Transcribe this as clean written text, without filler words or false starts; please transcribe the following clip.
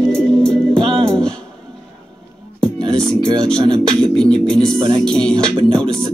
Now listen, girl, tryna be up in your business, but I can't help but notice.